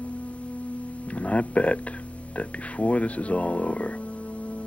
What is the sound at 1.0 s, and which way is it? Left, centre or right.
Speech, left.